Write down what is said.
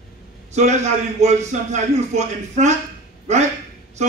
So that's how these words are sometimes used for in front, right? So